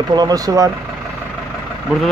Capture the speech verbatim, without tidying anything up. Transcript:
Depolaması var. Burada.